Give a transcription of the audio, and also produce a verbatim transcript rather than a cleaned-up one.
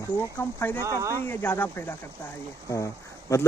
तो वो कम फायदे करते हैं, ये ज़्यादा फायदा करता है ये। हाँ, मतलब।